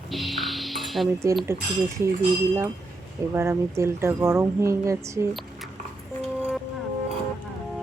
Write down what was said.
আমি তেলটা একটু বেশিই দিয়ে দিলাম। এবার আমি তেলটা গরম হয়ে গেছে।